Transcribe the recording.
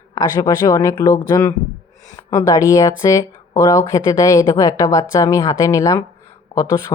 আশেপাশে অনেক লোকজন দাঁড়িয়ে আছে, ওরাও খেতে দেয়। এই দেখো একটা বাচ্চা আমি হাতে নিলাম, কত।